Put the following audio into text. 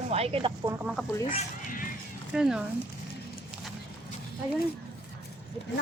Mo ay kay dakpon ka man ka pulis. Ganon. Ayun.